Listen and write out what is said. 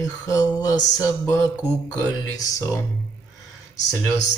Ехала собаку колесом. Слез.